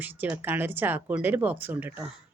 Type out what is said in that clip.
സൂക്ഷിച്ച് വെക്കാനുള്ളൊരു ചാക്കുണ്ട്, ഒരു ബോക്സും ഉണ്ട് കേട്ടോ.